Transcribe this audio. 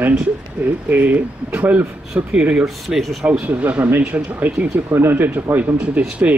And the 12 superior slated houses that are mentioned, I think you can identify them to this day.